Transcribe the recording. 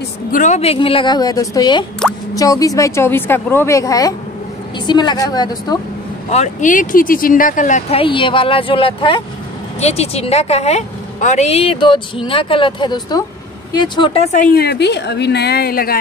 इस grow bag में लगा हुआ है दोस्तों, ये 24 बाई 24 का ग्रो बैग है, इसी में लगा हुआ है दोस्तों। और एक ही चिचिंडा का लत है, ये वाला जो लत है ये चिचिंडा का है। और ये दो झींगा का लत है दोस्तों, ये छोटा सा ही है, अभी अभी नया ये लगा।